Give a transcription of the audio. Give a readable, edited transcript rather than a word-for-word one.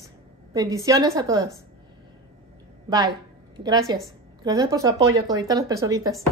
Bendiciones a todas. Bye. Gracias. Gracias por su apoyo a toditas las personitas.